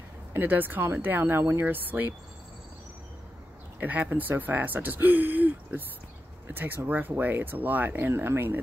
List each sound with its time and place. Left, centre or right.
0.3 s speech: right
1.4 s speech: right
1.7 s speech: right
3.8 s speech: right